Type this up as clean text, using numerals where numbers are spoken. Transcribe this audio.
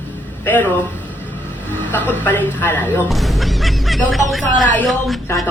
Pero, takot pa rin sa karayom. Ikaw takot sa karayom. Sa.